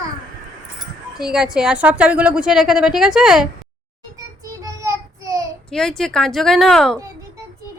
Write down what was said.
ঠিক আছে, আর সব চাবিগুলো গুছিয়ে রেখে দেবে, ঠিক আছে? কি হয়েছে, কাঁদছো কেন?